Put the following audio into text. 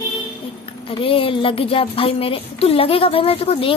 अरे लग जा भाई मेरे, तू लगेगा भाई, मैं तेरे को देख।